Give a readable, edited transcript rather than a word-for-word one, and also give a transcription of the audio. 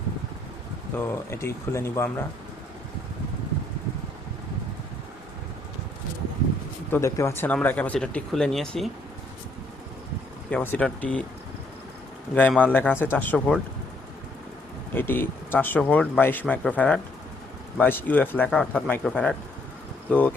তো এটি খুলে নিব আমরা। তো দেখতে পাচ্ছেন আমরা ক্যাপাসিটারটি খুলে নিয়েছি। ক্যাপাসিটারটি গায়ে মান লেখা আছে 400 ভোল্ট। এটি 400 volt 22 microfarad, 22 UF লেখা, অর্থাৎ মাইক্রোফ্যারাড। তো।